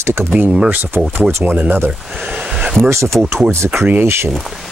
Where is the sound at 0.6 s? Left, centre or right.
Right.